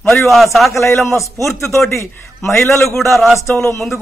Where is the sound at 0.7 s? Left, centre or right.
Left.